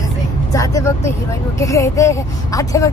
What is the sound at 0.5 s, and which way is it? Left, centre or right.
Speech, centre.